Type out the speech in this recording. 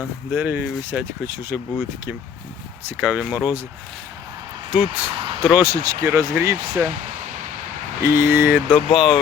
Дереві висять, хоч вже були такі цікаві морози. Тут трошечки розгрівся і додав.